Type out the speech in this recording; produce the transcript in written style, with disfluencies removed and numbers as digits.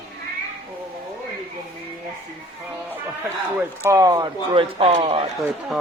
โอ้นี่ก็มีนะสินค้ากล้วยทอดกล้วยทอด กล้วยทอด